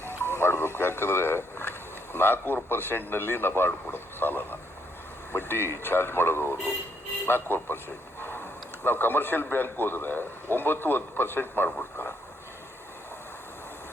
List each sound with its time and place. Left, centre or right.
0.3 s a sound: left
2.1 s a man's voice: left
8.8 s a man's voice: left